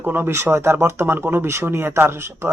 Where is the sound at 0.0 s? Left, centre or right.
Right.